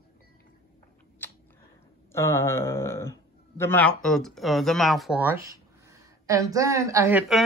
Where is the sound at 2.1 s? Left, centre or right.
Centre.